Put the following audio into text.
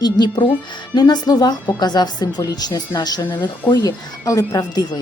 І Дніпро не на словах показав символічність нашої нелегкої, але правдивої.